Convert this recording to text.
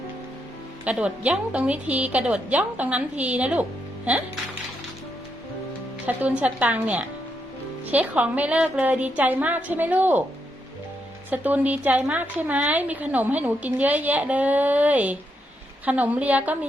กระโดดย่องตรงนี้ที กระโดดย่องตรงนั้นทีนะลูก ฮะ ชตุนชตังเนี่ย เช็คของไม่เลิกเลยดีใจมากใช่ไหมลูก สตูนดีใจมากใช่ไหมมีขนมให้หนูกินเยอะแยะเลย ขนมเลียก็มี